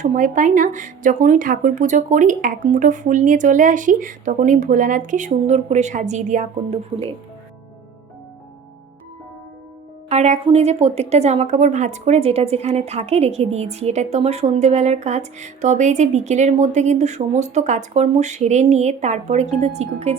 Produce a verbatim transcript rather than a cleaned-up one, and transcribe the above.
সময় পাই না, যখন ওই ঠাকুর পুজো করি এক মুঠো ফুল নিয়ে চলে আসি, তখন ওই ভোলানাথকে সুন্দর করে সাজিয়ে দিই আকন্দ ফুলে। আর এখন এই যে প্রত্যেকটা জামা কাপড় ভাঁজ করে যেটা যেখানে থাকে রেখে দিয়েছি, এটা তো আমার সন্ধেবেলার কাজ। তবে এই যে বিকেলের মধ্যে কিন্তু সমস্ত কাজকর্ম সেরে নিয়ে তারপরে কিন্তু চিকুকে।